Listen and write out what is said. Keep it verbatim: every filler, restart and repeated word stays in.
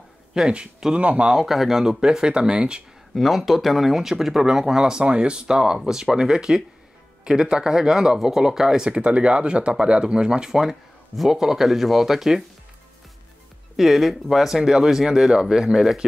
Gente, tudo normal, carregando perfeitamente. Não tô tendo nenhum tipo de problema com relação a isso, tá? Ó, vocês podem ver aqui que ele tá carregando, ó. Vou colocar, esse aqui tá ligado, já tá pareado com o meu smartphone. Vou colocar ele de volta aqui. E ele vai acender a luzinha dele, ó, vermelha aqui.